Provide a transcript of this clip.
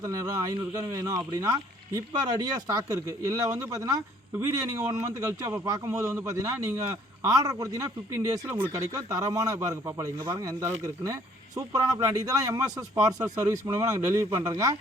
நேரம் 500 கன்று வேணும் அப்படின்னா இப்போ ரெடியாக ஸ்டாக் இருக்குது. இல்லை வந்து பார்த்தீங்கன்னா வீடியோ நீங்கள் 1 மந்த் கழிச்சு அப்போ பார்க்கும்போது வந்து பார்த்தீங்கன்னா நீங்கள் ஆர்டர் கொடுத்தீங்கன்னா 15 டேஸில் உங்களுக்கு கிடைக்கும். தரமான பாருங்கள் பப்பாளி, இங்கே பாருங்கள் எந்த அளவுக்கு இருக்குன்னு. சூப்பரான பிளான்ட். இதெல்லாம் MSS parcel service மூலமாக நாங்கள் டெலிவரி பண்ணுறோங்க.